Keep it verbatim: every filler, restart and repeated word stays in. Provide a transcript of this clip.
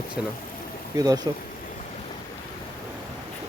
হচ্ছে না প্রিয় দর্শক।